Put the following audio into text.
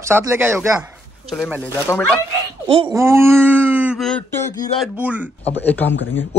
साथ लेके आए हो क्या? चलो मैं ले जाता हूँ बेटा। ओ बेटे की रेड बुल। अब एक काम करेंगे।